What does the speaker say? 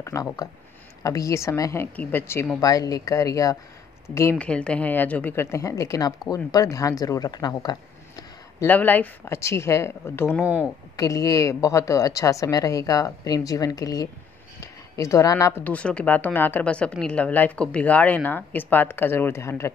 रखना होगा। अभी ये समय है कि बच्चे मोबाइल लेकर या गेम खेलते हैं या जो भी करते हैं, लेकिन आपको उन पर ध्यान ज़रूर रखना होगा। लव लाइफ अच्छी है, दोनों के लिए बहुत अच्छा समय रहेगा प्रेम जीवन के लिए। इस दौरान आप दूसरों की बातों में आकर बस अपनी लव लाइफ को बिगाड़े ना, इस बात का ज़रूर ध्यान रखें।